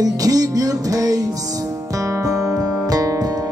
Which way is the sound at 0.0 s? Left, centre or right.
Right.